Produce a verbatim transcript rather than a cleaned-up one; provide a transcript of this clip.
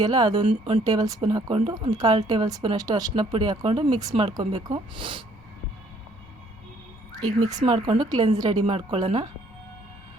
ಎಲ್ಲ ಅದೊಂದು ಒಂದು ಟೇಬಲ್ ಸ್ಪೂನ್ ಹಾಕ್ಕೊಂಡು, ಒಂದು ಕಾಲು ಟೇಬಲ್ ಸ್ಪೂನಷ್ಟು ಅರಿಶಿನ ಪುಡಿ ಹಾಕ್ಕೊಂಡು ಮಿಕ್ಸ್ ಮಾಡ್ಕೊಬೇಕು. ಈಗ ಮಿಕ್ಸ್ ಮಾಡಿಕೊಂಡು ಕ್ಲೆನ್ಸ್ ರೆಡಿ ಮಾಡ್ಕೊಳ್ಳೋಣ.